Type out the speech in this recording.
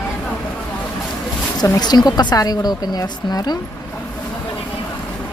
So next ఇంకొక శారీ కూడా open చేస్తున్నారు.